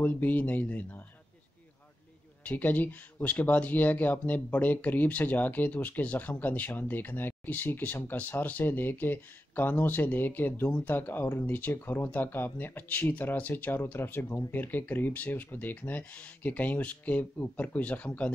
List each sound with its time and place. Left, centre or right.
0.0 s speech: left
2.4 s speech: left
14.2 s speech: left
14.5 s speech: left